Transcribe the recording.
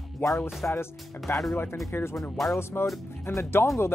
wireless status, and battery life indicators when in wireless mode, and the dongle